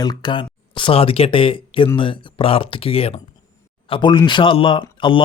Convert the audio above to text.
കേൾക്കാൻ സാധിക്കട്ടെ എന്ന് പ്രാർത്ഥിക്കുകയാണ്. അപ്പോൾ ഇൻഷാ അല്ലാ.